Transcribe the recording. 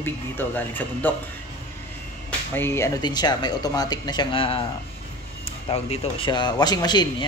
Dito galing sa bundok. May ano din siya, may automatic na siyang tawag dito, siya washing machine.